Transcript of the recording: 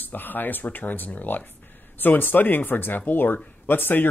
The highest returns in your life. So in studying, for example, or let's say you're